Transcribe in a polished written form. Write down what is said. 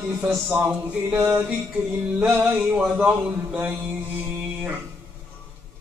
فاسعوا إلى ذكر الله وذروا البيع.